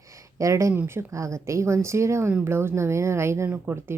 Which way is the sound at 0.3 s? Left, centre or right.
Right.